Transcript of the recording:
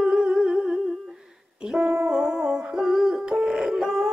夜更けの。